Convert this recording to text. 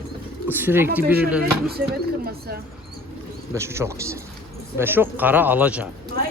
Sürekli birileri. Müsebet kırması. Beşo çok güzel. Beşo kara alaca.